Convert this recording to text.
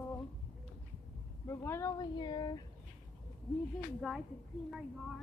We're going over here. We need this guy to clean our yard.